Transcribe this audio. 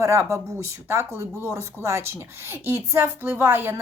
Прабабусю, та, коли було розкулачення. І це впливає на